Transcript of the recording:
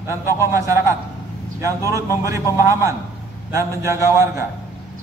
Dan tokoh masyarakat yang turut memberi pemahaman dan menjaga warga.